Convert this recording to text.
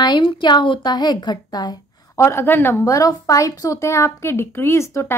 Time क्या होता है, घटता है। और अगर number of pipes होते हैं आपके डिक्रीज, तो